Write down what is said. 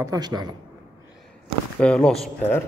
14 عظم. L'os père.